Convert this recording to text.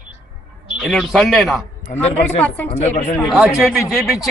ఎన్నడు సండేనా? 100% చేపించి.